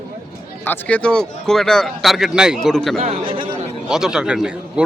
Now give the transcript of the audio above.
আজকে তো খুব একটা টার্গেট নাই গরু কেনা, অত টার্গেট নেই গরু।